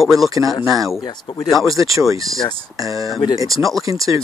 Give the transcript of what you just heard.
What we're looking at now, yes, but we didn't. That was the choice. Yes, we didn't. It's not looking too